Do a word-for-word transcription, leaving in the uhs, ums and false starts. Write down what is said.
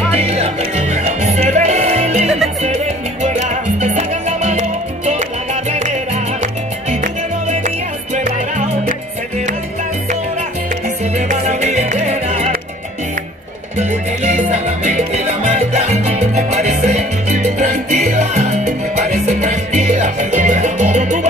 Se ven muy lindas, se ven muy buenas, te sacan la mano por la carretera. Y tú que no venías preparado, se te van las horas y se te va la billetera. Utiliza la mente y la maldad, que parece tranquila, que parece tranquila, pero no es amor. Yo tuve